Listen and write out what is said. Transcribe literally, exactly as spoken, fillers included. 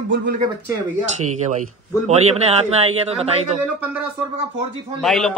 बुलबुल के बच्चे हैं भैया। ठीक है भाई, और ये अपने हाथ में आ गया तो बताइए। ले लो पंद्रह सौ रुपए का four G phone भाई लो।